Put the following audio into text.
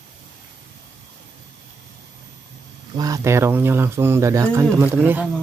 Wah, terongnya langsung dadakan teman-teman ya.